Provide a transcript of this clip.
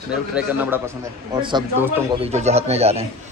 मेरे को ट्रैक करना बड़ा पसंद है और सब दोस्तों को भी जो जहाज में जा रहे हैं।